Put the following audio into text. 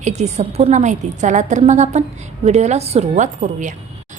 याची संपूर्ण माहिती. चला तर मग आपण व्हिडिओला सुरुवात करूया.